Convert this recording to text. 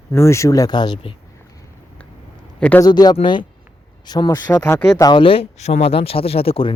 No issue লেখা আসবে। এটা যদি আপনি সমস্যা থাকে তাহলে সমাধান সাথে সাথে করে।